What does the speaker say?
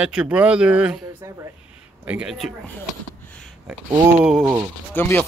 Got your brother. Uh-oh, there's Everett. I got you. Oh, it's gonna be a